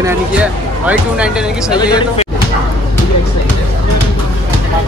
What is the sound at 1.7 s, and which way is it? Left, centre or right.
Speech, centre.